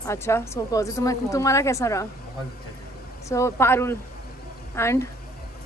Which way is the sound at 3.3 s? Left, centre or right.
Centre.